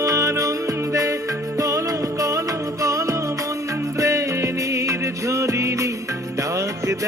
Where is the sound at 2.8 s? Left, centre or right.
Right.